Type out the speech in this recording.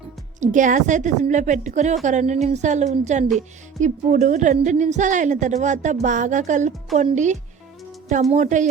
Gas అయితే సిమ్లో పెట్టుకొని ఒక 2 నిమిషాలు ఉంచండి. ఇప్పుడు 2 నిమిషాలు అయిన తర్వాత బాగా కలుపుకోండి. టమోటా.